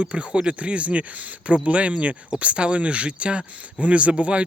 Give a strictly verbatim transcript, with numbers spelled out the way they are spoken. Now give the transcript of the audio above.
Приходять різні проблемні обставини життя, вони забувають.